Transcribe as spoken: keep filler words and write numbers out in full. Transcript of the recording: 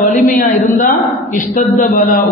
வலிமையா இருந்தா இஷ்டத்த பலா.